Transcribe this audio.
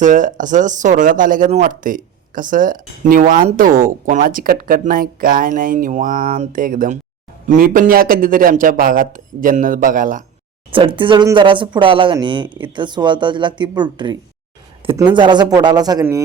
असं स्वर्गात आल्याकडून वाटतंय. कसं निवांत हो, कोणाची कटकट नाही, काय नाही, निवांत एकदम. मी पण या कधीतरी आमच्या भागात जन्नत बघायला. चढती चढून जरासं पुढं आला का नाही, इथं सुरुवाताची लागती पोल्ट्री. तिथनं जरासं पुढं आला का नाही.